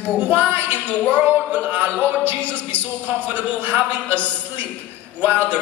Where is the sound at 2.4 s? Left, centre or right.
Left.